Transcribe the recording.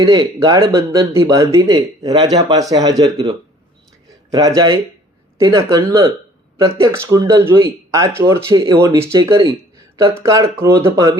તેને ગાઢ બંધનથી બાંધીને રાજા પાસે હાજર કર્યો. રાજાએ તેના કાનમાં પ્રત્યક્ષ કુંડલ જોઈ આ ચોર છે એવો નિશ્ચય કરી તત્કાળ ક્રોધ પામી.